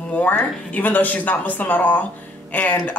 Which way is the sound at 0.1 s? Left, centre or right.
Left.